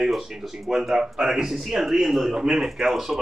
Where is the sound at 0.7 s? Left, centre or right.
Centre.